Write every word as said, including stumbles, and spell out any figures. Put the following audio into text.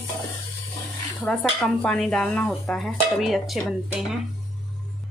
थोड़ा सा कम पानी डालना होता है तभी अच्छे बनते हैं।